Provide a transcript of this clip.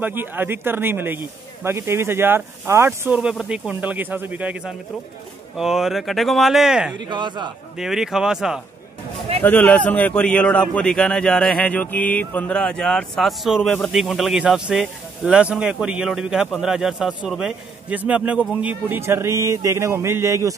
बाकी अधिकतर नहीं मिलेगी। बाकी 23,800 रुपये प्रति क्विंटल के हिसाब से बिका है किसान मित्रों। और कटे को माल है देवरी खवासा। तो जो लहसुन का एक और ये लोड आपको दिखाने जा रहे हैं जो कि 15,700 रुपये प्रति क्विंटल के हिसाब से लहसुन का एक और ये लोड बिका है 15,700 रुपये, जिसमें अपने को भूंगी पुड़ी छर्री देखने को मिल जाएगी।